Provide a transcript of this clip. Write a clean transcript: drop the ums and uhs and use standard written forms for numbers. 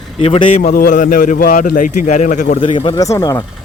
ഇവിടെയും അതുപോലെ തന്നെ ഒരുപാട് ലൈറ്റും കാര്യങ്ങളൊക്കെ കൊടുത്തിരിക്കും. അപ്പം രസമുണ്ട് കാണാൻ.